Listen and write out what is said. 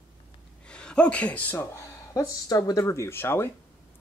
Okay, so let's start with the review, shall we?